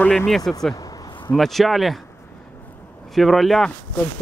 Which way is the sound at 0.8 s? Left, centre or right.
Left.